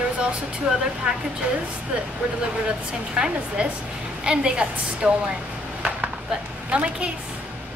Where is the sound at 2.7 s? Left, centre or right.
Centre.